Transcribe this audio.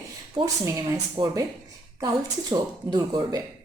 পোর্স minimise করবে, কালচে ছোপ দূর করবে।